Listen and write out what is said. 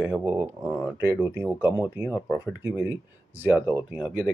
है वो ट्रेड होती हैं वो कम होती हैं और प्रॉफिट की मेरी ज़्यादा होती हैं। अब ये।